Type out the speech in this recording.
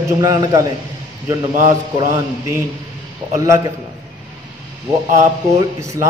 जुमला ना निकालें जो नमाज, कुरान, दीन और अल्लाह के ख़िलाफ़, वो आपको इस्लाम।